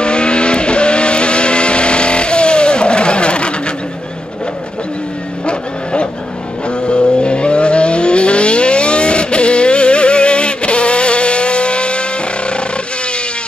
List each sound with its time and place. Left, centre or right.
0.0 s vehicle: left
6.8 s vehicle: left